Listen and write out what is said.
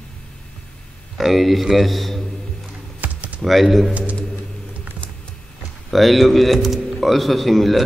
I will discuss while loop. While loop is also similar.